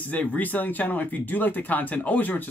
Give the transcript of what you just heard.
This is a reselling channel. If you do like the content, always remember to